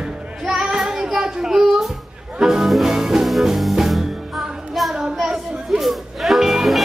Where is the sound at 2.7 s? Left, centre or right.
Centre.